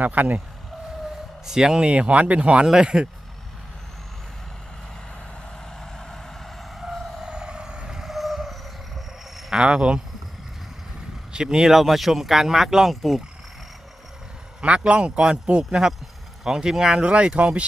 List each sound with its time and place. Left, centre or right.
0.0 s speech: right
1.4 s speech: centre; by 2.6 s right
2.6 s speech: centre
6.8 s vehicle: centre
7.2 s vehicle: right
8.0 s a sound: centre
9.5 s speech: centre
11.3 s speech: centre
11.7 s speech: centre
14.6 s speech: right
16.4 s speech: centre